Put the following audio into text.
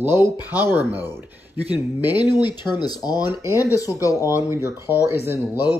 Low power mode. You can manually turn this on, and this will go on when your car is in low